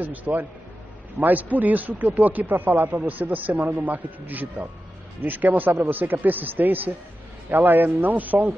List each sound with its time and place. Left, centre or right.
0.0 s speech: right